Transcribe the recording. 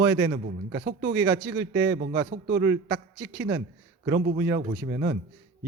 되는 부분, 그러니까 속도계가 찍을 때 뭔가 속도를 딱 찍히는 그런 부분이라고 보시면은.